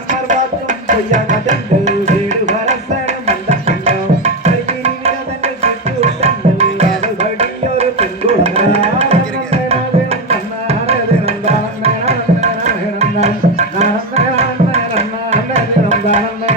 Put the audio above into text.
வாக்கும் பொய்யானதென்று வீடு வரசனும் அந்த பெண்ணும் கையினி விரதங்கள் சிக்கு தன்னில் அவள் வடியொரு பெண்குழந்தை.